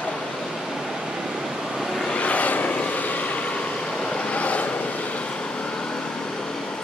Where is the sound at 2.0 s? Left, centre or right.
Left.